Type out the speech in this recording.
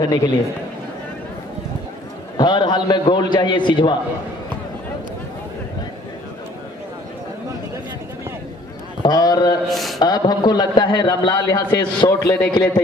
करने के लिए हर हाल में गोल चाहिए सिझवा। और अब हमको लगता है रामलाल यहां से शॉट लेने के लिए।